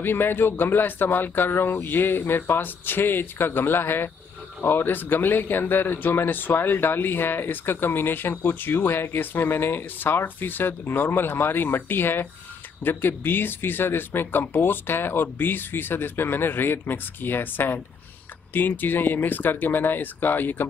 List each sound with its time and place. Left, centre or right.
0.0 s speech: left